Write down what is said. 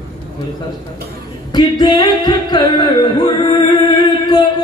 कि देख कर हुर को।